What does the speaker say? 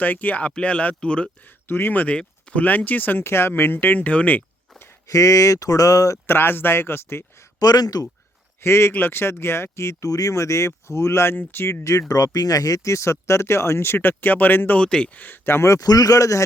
आहे की आपल्याला तुरीमध्ये फुलांची संख्या मेंटेन ठेवणे हे थोडं त्रासदायक असते. परंतु हे एक लक्षात घ्या की तुरीमध्ये फुलांची जी ड्रॉपिंग आहे ती 70 ते 80% होते. त्यामुळे फुलगळ झाली.